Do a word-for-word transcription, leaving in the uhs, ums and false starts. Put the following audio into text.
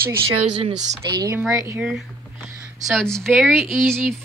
Actually shows in the stadium right here. So it's very easy.